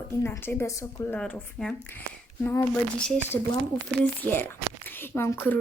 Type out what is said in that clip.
Inaczej, bez okularów, nie? No, bo dzisiaj jeszcze byłam u fryzjera. Mam